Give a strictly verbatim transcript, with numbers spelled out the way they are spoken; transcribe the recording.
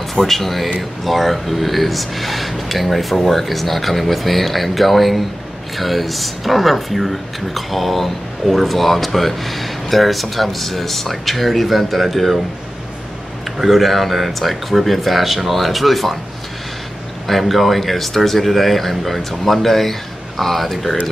Unfortunately, Laura, who is getting ready for work, is not coming with me. I am going because I don't remember if you can recall older vlogs, but there's sometimes this like charity event that I do. I go down and it's like Caribbean fashion and all that. It's really fun. I am going, it is Thursday today. I am going till Monday. Uh, I think there is a